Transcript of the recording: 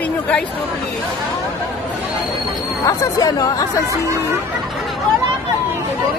Nyo guys, no, please. Asan si ano? Asan si...